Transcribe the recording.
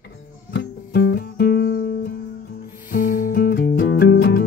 (no speech)